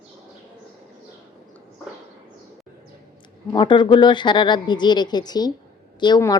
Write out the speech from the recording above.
মটরগুলো সারা রাত ভিজিয়ে রেখেছি। কেউ।